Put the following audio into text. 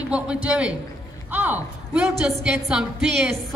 What we're doing. Oh, we'll just get some VS.